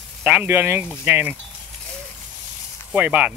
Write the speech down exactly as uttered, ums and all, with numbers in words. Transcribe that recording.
สามเดือนยังบึกใหญ่หนึ่ง กล้วยบ้าน